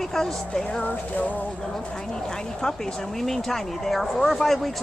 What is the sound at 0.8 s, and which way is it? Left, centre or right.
Music, left.